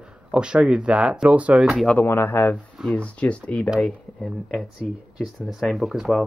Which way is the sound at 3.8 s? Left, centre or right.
Centre.